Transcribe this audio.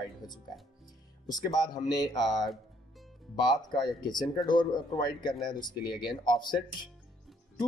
हो चुका है। उसके बाद हमने बाथ का या किचन का डोर प्रोवाइड करना है, तो उसके लिए अगेन ऑफसेट।